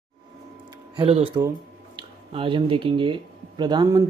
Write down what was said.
Hello दोस्तों, आज हम देखेंगे प्रधानमंत्री।